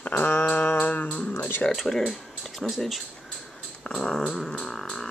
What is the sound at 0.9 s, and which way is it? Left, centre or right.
Speech, left.